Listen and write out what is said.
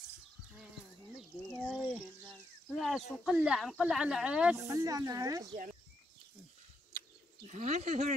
العس، نقلع، نقلع العس. نقلع العس.